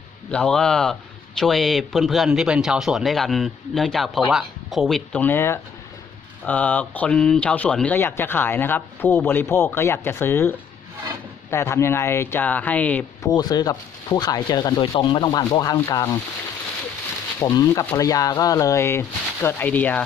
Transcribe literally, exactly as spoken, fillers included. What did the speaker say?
เราก็ช่วยเพื่อนๆที่เป็นชาวสวนด้วยกัน เนื่องจากภาวะโควิดตรงนี้ เอ่อคนชาวสวนก็อยากจะขายนะครับ ผู้บริโภคก็อยากจะซื้อ แต่ทำยังไงจะให้ผู้ซื้อกับผู้ขายเจอกันโดยตรงไม่ต้องผ่านพ่อค้าคนกลาง ผมกับภรรยาก็เลยเกิดไอเดีย